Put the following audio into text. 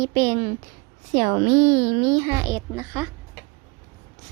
เป็น Xiaomi Mi 5S นะคะ